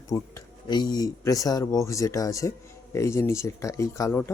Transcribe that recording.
এই pressure box যেটা আছে, এই যে নিচেরটা, এই কালোটা।